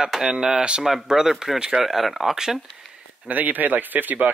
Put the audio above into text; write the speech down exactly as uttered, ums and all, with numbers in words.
And uh, so my brother pretty much got it at an auction, and I think he paid like fifty bucks.